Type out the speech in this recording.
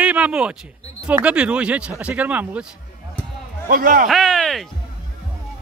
Aí, mamute. Foi o Gabiru, gente. Achei que era mamute. Hey!